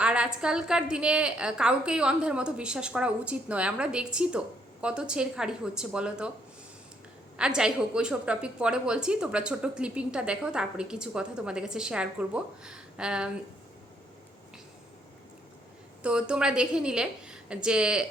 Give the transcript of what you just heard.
আর আজকালকার দিনে কাউকেই অন্ধের মতো বিশ্বাস করা উচিত নয়। আমরা দেখছি তো কত ছেড়খাড়ি হচ্ছে বলো তো। আর যাই হোক, ওইসব টপিক পরে বলছি, তোমরা ছোট্ট ক্লিপিংটা দেখো, তারপরে কিছু কথা তোমাদের কাছে শেয়ার করব। তো তোমরা দেখে নিলে যে।